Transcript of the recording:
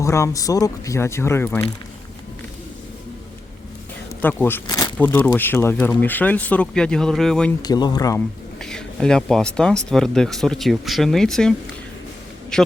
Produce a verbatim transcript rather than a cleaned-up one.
Грам сорок п'ять гривень. Також подорожчала вермішель сорок п'ять гривень кілограм. Ля паста з твердих сортів пшениці.